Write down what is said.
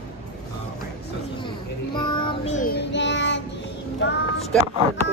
Mommy, Daddy, Mom.